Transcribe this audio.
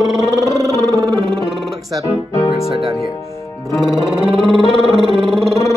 Except we're gonna start down here.